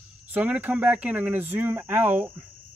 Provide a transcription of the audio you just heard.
So I'm going to come back in, I'm going to zoom out.